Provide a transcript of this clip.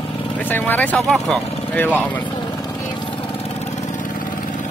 Wis sing mare sapa, Gong? Elok men.